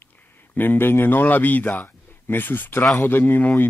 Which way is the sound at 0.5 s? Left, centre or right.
Left.